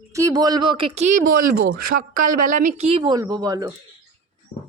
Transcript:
কি বলবো ওকে, কি বলবো সকালবেলা আমি কি বলবো বলো?